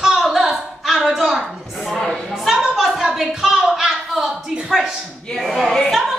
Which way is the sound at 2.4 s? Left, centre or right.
Centre.